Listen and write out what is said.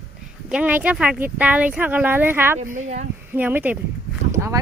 ยังไงก็ฝากติดตามเลยช่องกันเราเลยครับ เต็มหรือยัง ยังไม่เต็ม เอาไว้